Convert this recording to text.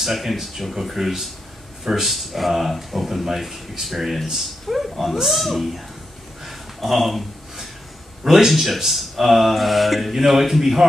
Second JoCo Cruise, first open mic experience on the sea. Relationships. You know, it can be hard.